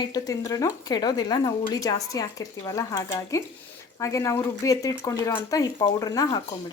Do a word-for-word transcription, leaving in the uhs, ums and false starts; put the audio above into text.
ಇಟ್ಟು ತಿಂದ್ರೂ ಕೆಡೋದಿಲ್ಲ, ನಾವು ಹುಳಿ ಜಾಸ್ತಿ ಹಾಕಿರ್ತೀವಲ್ಲ ಹಾಗಾಗಿ. ಹಾಗೆ ನಾವು ರುಬ್ಬಿ ಎತ್ತಿಟ್ಕೊಂಡಿರೋ ಅಂಥ ಈ ಪೌಡ್ರನ್ನ ಹಾಕೊಂಬಿಡೋಣ.